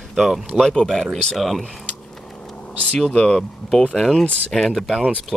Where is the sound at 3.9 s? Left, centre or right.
Centre.